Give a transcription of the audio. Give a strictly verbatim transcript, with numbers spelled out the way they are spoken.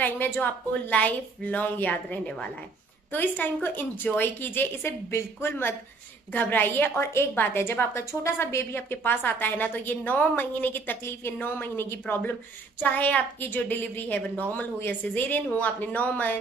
Time है जो आपको लाइफ लॉन्ग याद रहने वाला है। तो इस टाइम को एंजॉय कीजिए, इसे बिल्कुल मत घबराइए। और एक बात है, जब आपका छोटा सा बेबी आपके पास आता है ना, तो ये नौ महीने की तकलीफ, ये नौ महीने की प्रॉब्लम, चाहे आपकी जो डिलीवरी है वो नॉर्मल हो या सिजेरियन हो, आपने नौ।